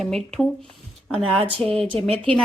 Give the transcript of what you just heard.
મીઠું અને આ છે જે મેથીના.